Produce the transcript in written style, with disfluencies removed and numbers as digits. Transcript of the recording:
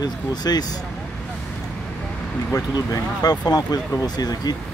Com vocês? E vai tudo bem. Rapaz, eu vou falar uma coisa pra vocês aqui.